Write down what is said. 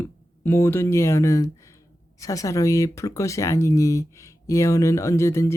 모든 예언은 사사로이 풀 것이 아니니 예언은 언제든지.